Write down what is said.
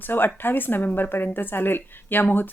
28 नोव्हेंबरपर्यंत चालेल. या महोत्सवात.